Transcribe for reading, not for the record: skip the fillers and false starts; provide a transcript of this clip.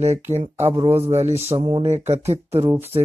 लेकिन अब रोज वैली समूह ने कथित रूप से।